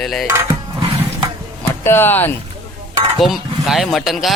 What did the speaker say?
आहे मटन कोम काय मटन काय.